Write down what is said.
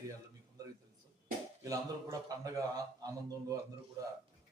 ఏరియాలో మీకు అందరికీ తెలుసు. వీళ్ళందరూ కూడా పండగ ఆనందంలో అందరూ కూడా.